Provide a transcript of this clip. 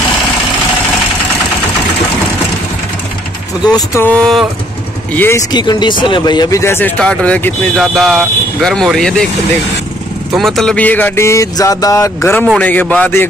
तो दोस्तों ये इसकी कंडीशन है भाई, अभी जैसे स्टार्ट हो रही है कितनी ज्यादा गर्म हो रही है, देख देख। तो ये गाड़ी ज्यादा गर्म होने के बाद ये